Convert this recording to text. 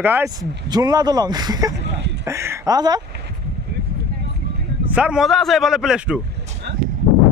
Guys, ঝুলনা দলং। হ্যাঁ sir, sir মজা আছে এইফালে প্লেচটো।